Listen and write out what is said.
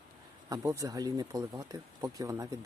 Або взагалі не поливати, поки вона віддихне.